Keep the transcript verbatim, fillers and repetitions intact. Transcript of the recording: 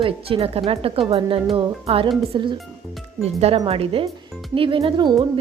ಹೆಚ್ಚಿನ ಕರ್ನಾಟಕ ಒನ್ನನ್ನು ಆರಂಭಿಸಲು ನಿರ್ಧಾರ ಮಾಡಿದೆ. ನೀವೇನಾದರೂ ಓನ್.